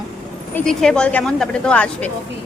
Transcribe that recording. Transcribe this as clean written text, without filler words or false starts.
এই তুই খেয়ে বল কেমন, তারপরে তো আসবে।